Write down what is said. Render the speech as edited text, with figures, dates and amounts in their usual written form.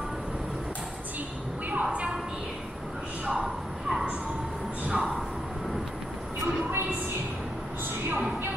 请不要将脸和手探出扶手。由于危险，使用婴。